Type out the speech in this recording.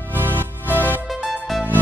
(no speech)